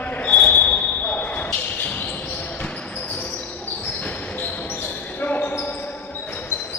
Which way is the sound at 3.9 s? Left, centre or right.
Left.